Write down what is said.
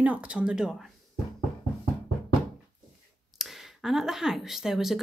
Knocked on the door. And at the house there was a